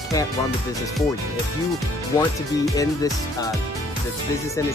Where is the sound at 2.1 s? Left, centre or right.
Centre.